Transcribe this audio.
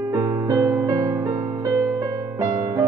(no speech)